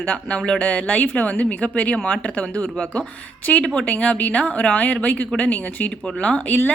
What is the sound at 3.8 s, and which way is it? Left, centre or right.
Speech, left.